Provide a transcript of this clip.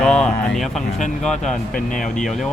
ก็อันเนี้ยฟังก์ชันก็จะเป็นแนวเดียวเรียกว่า